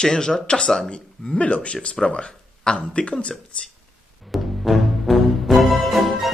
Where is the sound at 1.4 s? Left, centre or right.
Left.